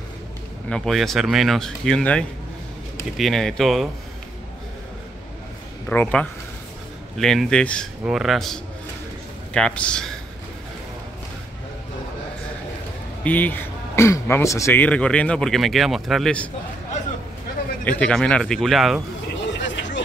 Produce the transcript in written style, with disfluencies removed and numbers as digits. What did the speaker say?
No podía ser menos Hyundai, que tiene de todo. Ropa, lentes, gorras, caps. Y vamos a seguir recorriendo porque me queda mostrarles este camión articulado.